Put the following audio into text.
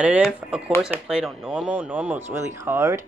Of course, I played on normal. Normal is really hard.